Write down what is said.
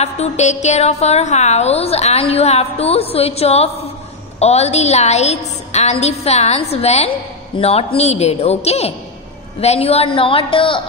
Have to take care of our house and you have to switch off all the lights and the fans when not needed. Okay, when you are not